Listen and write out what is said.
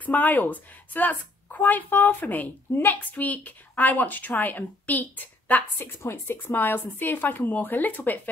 miles. So that's quite far for me. Next week, I want to try and beat that 6.6 miles and see if I can walk a little bit